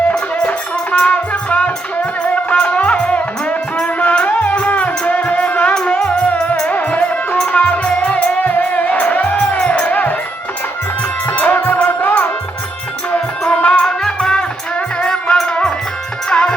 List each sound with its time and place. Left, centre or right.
0.1 s music: left
5.7 s music: centre
11.3 s music: left
13.1 s music: centre
13.8 s music: centre